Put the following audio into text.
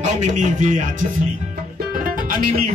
Anw bɛ min f'i ye, a ti fili. An bɛ min.